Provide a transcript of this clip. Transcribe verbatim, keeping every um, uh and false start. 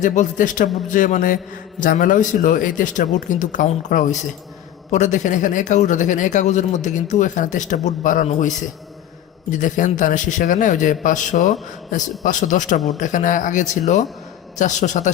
যে বলতে তেইশটা ভোট যে মানে ঝামেলা হয়েছিল, এই তেইশটা ভোট কিন্তু কাউন্ট করা হয়েছে। পরে দেখেন এখানে এই কাগজটা দেখেন, এই কাগজের মধ্যে কিন্তু এখানে তেইশটা ভোট বাড়ানো হয়েছে। যে দেখেন ধানের শীষ এখানে ওই যে পাঁচশো পাঁচশো দশটা ভোট, এখানে আগে ছিল চারশো সাতাশ।